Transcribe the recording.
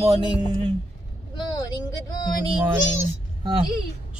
Morning. Morning, good morning. Morning. हा.